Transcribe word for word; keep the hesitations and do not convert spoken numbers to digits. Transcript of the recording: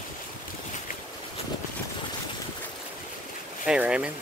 Hey Raymond.